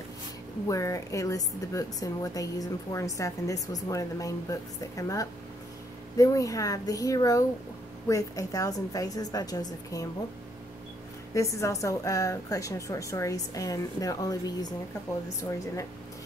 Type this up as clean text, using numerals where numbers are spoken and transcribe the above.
Where it listed the books and what they use them for and stuff, and this was one of the main books that come up. Then we have The Hero with a Thousand Faces by Joseph Campbell. This is also a collection of short stories, and they'll only be using a couple of the stories in it.